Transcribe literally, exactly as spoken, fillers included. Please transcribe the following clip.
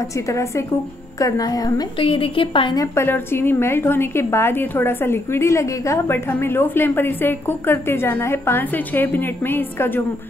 अच्छी तरह से कुक करना है हमें। तो ये देखिए पाइनएप्पल और चीनी मेल्ट होने के बाद ये थोड़ा सा लिक्विड ही लगेगा, बट हमें लो फ्लेम पर इसे कुक करते जाना है। पाँच से छः मिनट में इसका जो